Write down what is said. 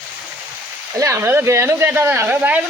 એટલે હમણાં તો બહેનું કહેતા હતા, હવે બાઈક.